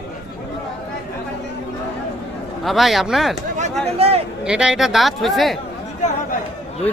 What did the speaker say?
হ্যাঁ ভাই, আপনার এটা দাঁত হয়েছে? দুই।